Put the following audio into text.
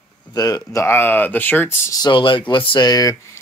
The shirts. So like, let's say